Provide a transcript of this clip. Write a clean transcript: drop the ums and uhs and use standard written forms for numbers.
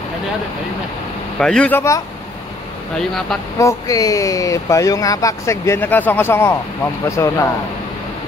Ada Bayu, Mas. Bayu sapa? Bayu Ngapak. Oke, Bayu Ngapak sing biyen nyekel songo-songo, mempesona.